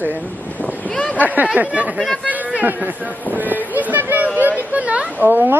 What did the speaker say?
Yung hindi na ako pinapansin. Miss na yung beauty ko, no? Oo nga.